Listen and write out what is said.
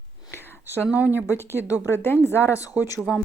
Шановні батьки, добрий день. Зараз хочу вам